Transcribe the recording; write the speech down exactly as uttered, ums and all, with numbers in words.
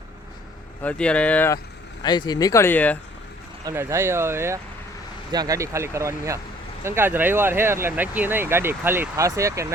અત્યારે અહીંથી નીકળીએ અને જઈએ હવે જ્યાં ગાડી ખાલી કરવાની ત્યાં, કેમ કે આજ રવિવાર છે એટલે નક્કી નહીં ગાડી ખાલી થશે કે.